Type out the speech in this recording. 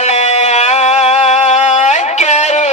يا كريم.